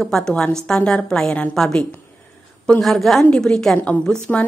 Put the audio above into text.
Kepatuhan Standar Pelayanan Publik. Penghargaan diberikan Ombudsman.